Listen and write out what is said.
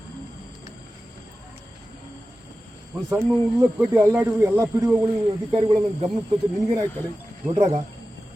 ಒಂದು ಸಣ್ಣ ಹುಲ್ಲು ಕಡ್ಡಿ ಅಲ್ಲಾಡಿದ್ರು ಎಲ್ಲ PDOಗಳು ಅಧಿಕಾರಿಗಳ ಗಮನಕ್ಕೆ ತಂದ್ರೆ ನಿಮಗೇನಾಯ್ತಲ್ಲ ದೊಡ್ಡರಾಗ?